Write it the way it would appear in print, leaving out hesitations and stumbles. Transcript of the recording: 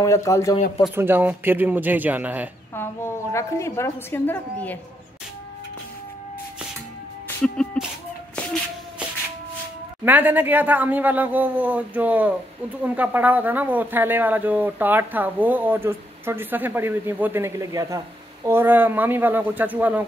या कल जाऊँ या परसों जाऊँ, फिर भी मुझे ही जाना है। हाँ वो रख ली बर्फ उसके अंदर रख दी है। मैं देने गया था अम्मी वालों को वो जो उनका पड़ा हुआ था ना वो थैले वाला जो टाट था वो, और जो छोटी सफ़ें पड़ी हुई थी वो देने के लिए गया था। और मामी वालों को, चाचू वालों।